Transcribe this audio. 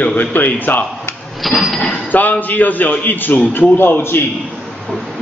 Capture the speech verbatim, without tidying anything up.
有个对照，照相机就是有一组凸透镜。